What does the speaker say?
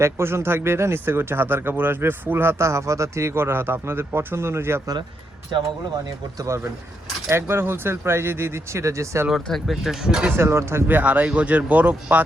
Back portion থাকবে এটা, নিচ থেকে হচ্ছে হাতার কাপড় আসবে, ফুল হাতা, হাফ হাতা, থ্রি কোয়ার্টার হাতা। আপনাদের পছন্দ অনুযায়ী আপনারা জামাগুলো বানিয়ে পড়তে পারবেন। একবার হোলসেল প্রাইজে দিয়ে দিচ্ছি। এটা যে সালোয়ার থাকবে, একটা সুতি সালোয়ার থাকবে, 2.5 গজের বড় 5।